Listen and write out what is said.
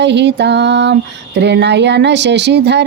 హితాం Trinayana Sasidhara.